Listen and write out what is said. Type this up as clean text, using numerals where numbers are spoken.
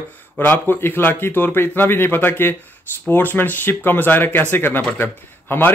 और आपको इखलाकी तौर पे इतना भी नहीं पता कि स्पोर्ट्समैनशिप का मुजाहरा कैसे करना पड़ता है। हमारे।